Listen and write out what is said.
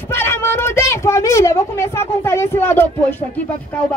Para Mano D, família! Vou começar a contar desse lado oposto aqui pra ficar o